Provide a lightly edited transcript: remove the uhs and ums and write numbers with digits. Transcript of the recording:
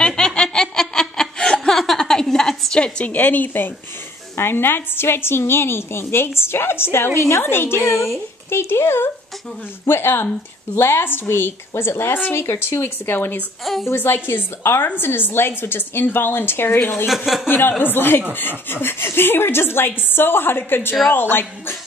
I'm not stretching anything. I'm not stretching anything. They stretch, though. We know they do. They do. What, last week, was it last week or 2 weeks ago, when it was like his arms and his legs would just involuntarily, you know, it was like they were just like so out of control, like.